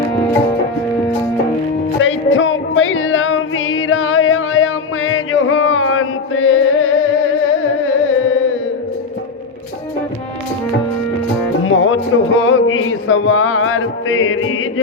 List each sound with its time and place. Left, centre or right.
2.0 s music: left
11.6 s music: left